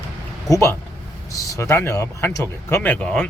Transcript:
9번 서단협 한쪽에 금액은.